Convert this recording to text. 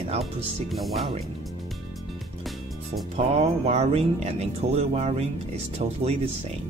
And output signal wiring. For power wiring and encoder wiring is totally the same.